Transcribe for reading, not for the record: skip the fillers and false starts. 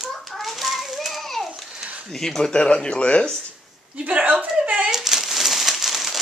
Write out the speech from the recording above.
On my list. You put that on your list? You better open it, babe.